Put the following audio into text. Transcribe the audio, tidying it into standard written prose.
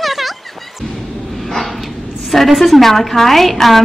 So this is Malachi.